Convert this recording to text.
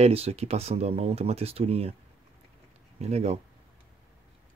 Isso aqui passando a mão, tem uma texturinha. Bem legal.